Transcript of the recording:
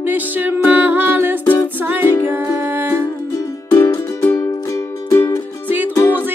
Nicht immer alles zu zeigen. Sieht rosig.